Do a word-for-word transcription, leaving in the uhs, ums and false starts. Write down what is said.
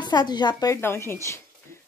Passado já, perdão, gente.